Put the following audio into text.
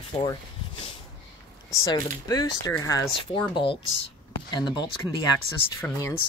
Floor. So the booster has 4 bolts, and the bolts can be accessed from the inside.